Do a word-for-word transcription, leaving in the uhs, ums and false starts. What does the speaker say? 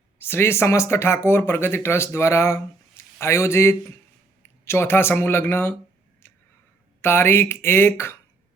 શ્રી સમસ્ત ઠાકોર પ્રગતિ ટ્રસ્ટ દ્વારા આયોજિત ચોથા સમૂહ લગ્ન તારીખ એક.